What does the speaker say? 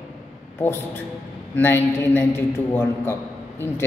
Post 1992 World Cup.